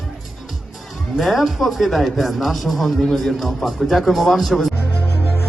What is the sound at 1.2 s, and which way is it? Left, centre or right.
A man's voice, centre.